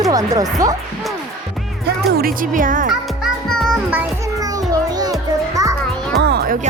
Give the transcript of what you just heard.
만들었어? 응. 텐트 우리 집이야. 아빠가 맛있는 요리 해줬다. 어, 여기.